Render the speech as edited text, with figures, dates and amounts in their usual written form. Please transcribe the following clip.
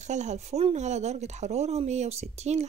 ندخلها الفرن على درجة حرارة 160.